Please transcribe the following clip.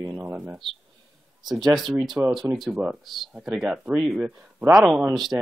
And all that mess. Suggestr 12, 22 bucks. I could have got three, but I don't understand.